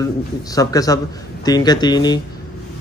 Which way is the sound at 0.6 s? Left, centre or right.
Centre.